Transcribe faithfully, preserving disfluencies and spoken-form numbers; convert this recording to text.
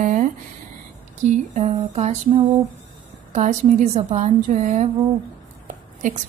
है कि आ, काश मैं वो काश मेरी ज़बान जो है वो।